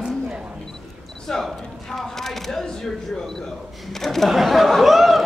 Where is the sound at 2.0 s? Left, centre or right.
Centre.